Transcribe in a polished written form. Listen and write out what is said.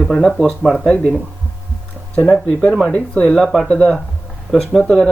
ಪೇಪರನ್ನು post ಮಾಡ್ತಾ ಇದ್ದೀನಿ. ಚೆನ್ನಾಗಿ ಪ್ರಿಪೇರ್ ಮಾಡಿ. ಸೊ ಎಲ್ಲ ಪಾಠದ ಪ್ರಶ್ನೋತ್ತರಗಳನ್ನು.